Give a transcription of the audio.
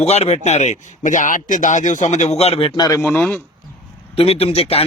उघाड भेटणार आहे, म्हणजे 8 ते 10 दिवसामध्ये उघाड भेटणार आहे. म्हणून तुम्ही तुमचे कांदे.